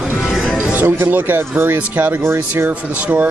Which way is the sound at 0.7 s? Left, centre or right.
Right.